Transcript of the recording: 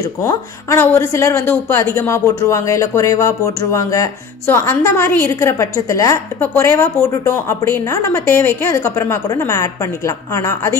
இருக்கும். ஆனால் ஒரு சிலர் வந்து உப்பு அதிகமாக போட்டுருவாங்க, இல்லை குறைவாக போட்டுருவாங்க. ஸோ அந்த மாதிரி இருக்கிற பட்சத்தில் இப்போ குறைவாக போட்டுட்டோம் அப்படின்னா நம்ம தேவைக்கு அதுக்கப்புறமா கூட நம்ம ஆட் பண்ணிக்கலாம். ஆனால் அது